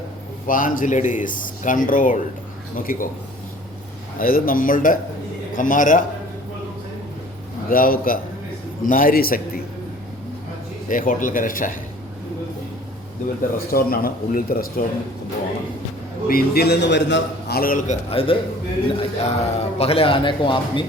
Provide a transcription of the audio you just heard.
5 ladies controlled. നോക്കിക്കോ, അതായത് നമ്മളുടെ ഹമാര ഗാവ് കാ നാരി ശക്തി ഏ ഹോട്ടൽ का രക്ഷ ഹെ. ഇതുപോലത്തെ റെസ്റ്റോറന്റാണ്, ഉള്ളിലത്തെ റെസ്റ്റോറൻറ്റ് സംഭവമാണ്. ഇപ്പോൾ ഇന്ത്യയിൽ നിന്ന് വരുന്ന ആളുകൾക്ക്, അതായത് പഹലെ ആനേക്കോ ആദ്മി.